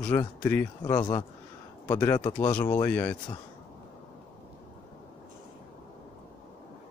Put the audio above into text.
Уже 3 раза подряд отлаживала яйца.